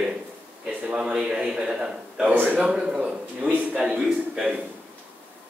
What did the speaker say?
Que se va a morir ahí relatando. ¿Es el nombre, perdón? Luis Cali. Luis Cali.